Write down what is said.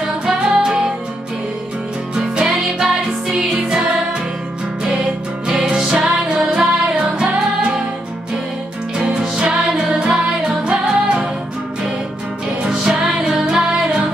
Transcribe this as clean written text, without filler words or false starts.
On her. If anybody sees her, shine a light on her. Shine a light on her. Shine a light on.